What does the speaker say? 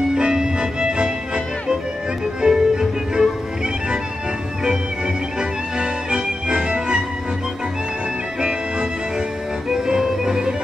(no speech)